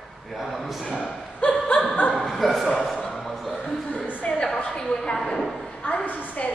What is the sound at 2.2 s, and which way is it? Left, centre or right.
Speech, centre.